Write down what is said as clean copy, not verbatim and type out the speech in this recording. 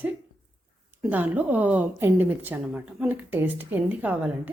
దానిలో ఎండుమిర్చి అన్నమాట. మనకి టేస్ట్ ఎన్ని కావాలంటే.